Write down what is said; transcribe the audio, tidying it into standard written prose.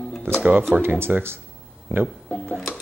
Let's go up 14.6. Nope.